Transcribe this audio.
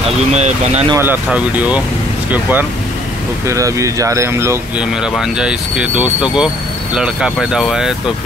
अभी मैं बनाने वाला था वीडियो इसके ऊपर, तो फिर अभी जा रहे हैं हम लोग। ये मेरा भांजा, इसके दोस्तों को लड़का पैदा हुआ है, तो।